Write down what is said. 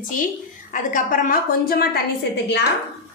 அதுக்கப்புறமா கொஞ்சமாக தண்ணி சேர்த்துக்கலாம்.